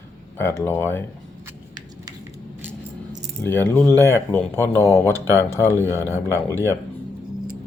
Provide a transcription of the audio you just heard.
800เหรียญรุ่นแรกหลวงพ่อนอวัดกลางท่าเรือนะครับ หลังเรียบ